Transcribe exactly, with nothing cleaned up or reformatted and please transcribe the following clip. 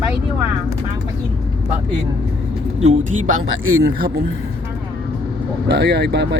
ไปนี่หว่าบางปะอิน บางอิน อยู่ที่บางปะอินครับผม ใช่แล้ว บางใหญ่บางปะ